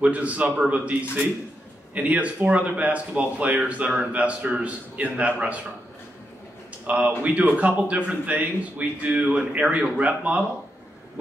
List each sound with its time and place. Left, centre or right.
0.0 s a man's voice: right
2.0 s speech: right
6.9 s speech: right